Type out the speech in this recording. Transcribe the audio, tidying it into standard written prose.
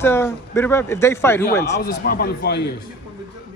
Beterbiev? If they fight, who wins? I was a sparring partner for 5 years.